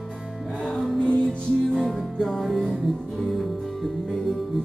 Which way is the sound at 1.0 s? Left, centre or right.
Centre.